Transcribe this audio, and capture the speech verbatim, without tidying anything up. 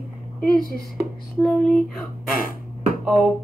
It is just slowly. Oh.